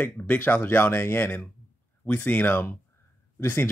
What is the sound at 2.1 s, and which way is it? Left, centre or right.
Speech, left.